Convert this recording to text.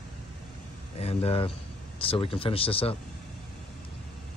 And so we can finish this up.